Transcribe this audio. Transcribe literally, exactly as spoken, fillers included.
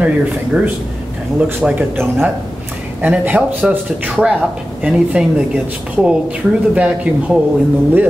Your fingers, kind of looks like a donut, and it helps us to trap anything that gets pulled through the vacuum hole in the lid.